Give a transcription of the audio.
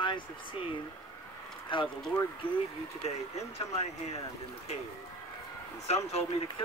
Eyes have seen how the Lord gave you today into my hand in the cave. And some told me to kill.